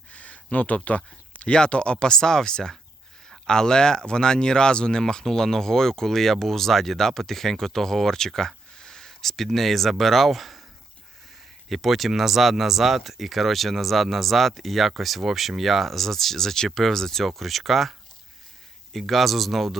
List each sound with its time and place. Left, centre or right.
0.1 s a sound: left
0.9 s speech: left; by 8.5 s centre
8.8 s a sound: centre
10.0 s speech: centre
11.7 s speech: centre
17.2 s speech: centre
18.9 s speech: centre